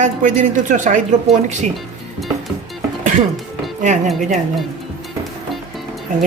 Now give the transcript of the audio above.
Pwede rin ito sa hydroponics eh. Yan, yan, ganyan, yan. Yan.